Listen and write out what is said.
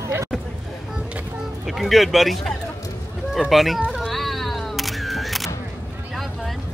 Looking good, buddy. Or bunny. Wow. Good job, bud.